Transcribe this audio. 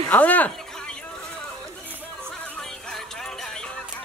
आऊ न।